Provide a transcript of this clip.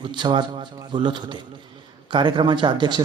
उत्सवात बोलत होते. कार्यक्रमाचे अध्यक्ष.